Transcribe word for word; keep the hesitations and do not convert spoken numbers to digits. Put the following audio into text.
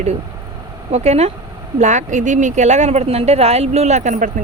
ఓకేనా? బ్లాక్ ఇది మీకు ఎలా కనపడుతుంది అంటే రాయల్ బ్లూ లా కనపడుతుంది.